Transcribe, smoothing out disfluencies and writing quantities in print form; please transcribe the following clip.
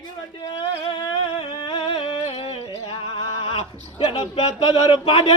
என்ன பெத்ததொரு பாட்டு.